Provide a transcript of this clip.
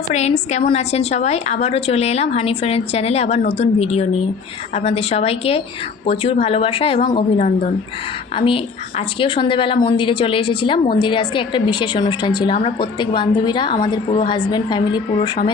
Friends, কেমন আছেন সবাই? আবারও চলে এলাম হানি ফ্রেন্ডস চ্যানেলে আবার নতুন ভিডিও নিয়ে। আপনাদের সবাইকে প্রচুর ভালোবাসা এবং অভিনন্দন। আমি আজকেও সন্ধ্যেবেলা মন্দিরে চলে এসেছিলাম। মন্দিরে আজকে একটা বিশেষ অনুষ্ঠান ছিল। আমরা প্রত্যেক বান্ধবীরা আমাদের পুরো হাজব্যান্ড ফ্যামিলি পুরো সমেত।